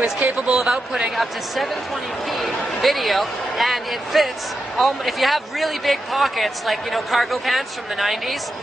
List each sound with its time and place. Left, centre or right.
0.0 s speech: centre
0.6 s speech: centre